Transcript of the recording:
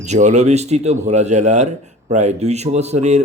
জলবেষ্টিত ভোলা জেলার প্রায় 200 বছরের।